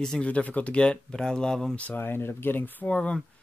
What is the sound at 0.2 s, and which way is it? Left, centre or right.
Speech, left.